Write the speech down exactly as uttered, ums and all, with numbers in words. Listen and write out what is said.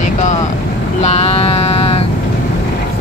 นี่ก็ล้าง